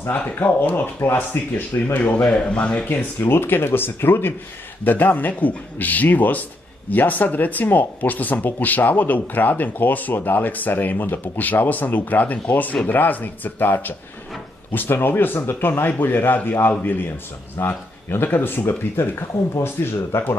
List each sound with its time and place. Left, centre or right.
0.1 s speech: left
3.0 s speech: left